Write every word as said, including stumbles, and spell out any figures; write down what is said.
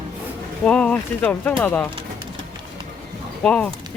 와, 진짜 엄청나다. 와.